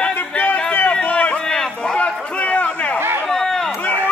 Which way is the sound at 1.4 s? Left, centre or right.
Centre.